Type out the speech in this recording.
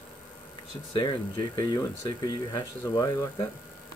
Sits there and GPU and CPU hashes away like that.